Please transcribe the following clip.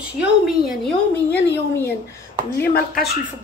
يوميا يوميا يوميا. واللي ما لقاش.